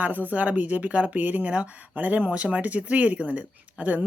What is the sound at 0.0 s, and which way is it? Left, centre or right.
Speech, right.